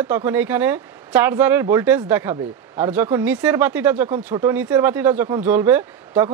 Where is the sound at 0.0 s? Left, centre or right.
Centre.